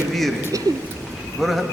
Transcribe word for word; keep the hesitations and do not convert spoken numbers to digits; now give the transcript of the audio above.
Віри.